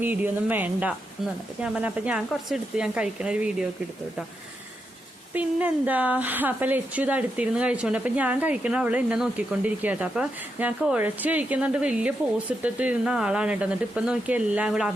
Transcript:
Video ഒന്നും വേണ്ട എന്ന് പറഞ്ഞു. അപ്പം ഞാൻ പറഞ്ഞു, അപ്പം ഞാൻ കുറച്ചെടുത്ത് ഞാൻ കഴിക്കണ ഒരു വീഡിയോ ഒക്കെ എടുത്തു കേട്ടോ. പിന്നെന്താ, അപ്പം ലച്ചു ഇത് അടുത്തിരുന്ന് കഴിച്ചുകൊണ്ട് അപ്പം ഞാൻ കഴിക്കണ അവൾ എന്നെ നോക്കിക്കൊണ്ടിരിക്കുക കേട്ടോ. അപ്പം ഞാൻ കുഴച്ച് കഴിക്കുന്നുണ്ട്, വലിയ പോസ് ഇട്ടിട്ടിരുന്ന ആളാണ് കേട്ടോ. എന്നിട്ട് ഇപ്പം നോക്കി എല്ലാം കൂടെ.